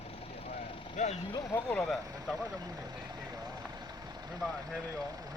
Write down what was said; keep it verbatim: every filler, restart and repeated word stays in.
那有那个跑过了的，找个叫木的，没把还没有。